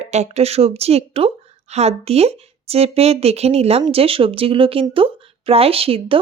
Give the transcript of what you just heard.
একটা সবজি একটু হাত দিয়ে চেপে দেখে নিলাম যে সবজিগুলো কিন্তু প্রায় সিদ্ধ।